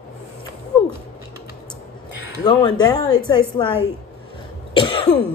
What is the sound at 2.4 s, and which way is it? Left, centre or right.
A woman's voice, centre.